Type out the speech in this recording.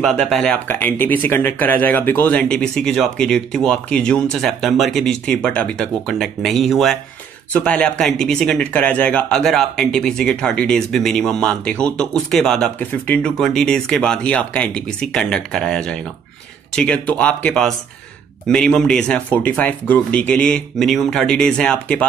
बात है, पहले आपका एनटीपीसी कंडक्ट कराया जाएगा, because NTPC की जो आपकी डेट थी वो आपकी जून से सितंबर के बीच थी, बट अभी तक वो कंडक्ट नहीं हुआ है। सो पहले आपका एनटीपीसी कंडक्ट कराया जाएगा। अगर आप एनटीपीसी के 30 डेज भी मिनिमम मानते हो तो उसके बाद आपके 15 टू 20 डेज के बाद ही आपका एनटीपीसी कंडक्ट कराया जाएगा। ठीक है, तो आपके पास मिनिमम डेज हैं 45 ग्रुप डी के लिए, मिनिमम 30 डेज हैं आपके पास।